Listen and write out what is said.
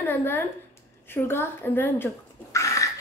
And then Suga, and then Jungkook.